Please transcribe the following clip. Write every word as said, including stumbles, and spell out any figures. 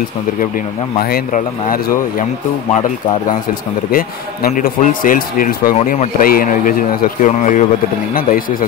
Sales வந்திருக்கு அப்படின்னு வந்து மஹேந்திராவில் Marazzo M two model car தான் சேல்ஸ் வந்திருக்கு. இந்த வண்டியோட full sales details பார்க்க முடியும். நம்ம ட்ரை சப்ஸ்கிரைப் பண்ண வீடியோ பார்த்துட்டு இருந்தீங்கன்னா தயவுசெய்து.